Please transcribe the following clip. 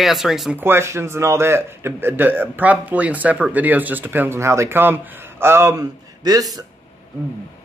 Answering some questions and all that, probably in separate videos, just depends on how they come. This